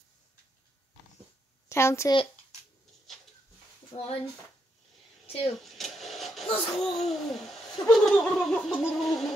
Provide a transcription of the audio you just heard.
Count it. 1, 2. Let's go!